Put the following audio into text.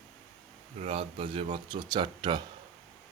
রাত বাজে মাত্র 4টা।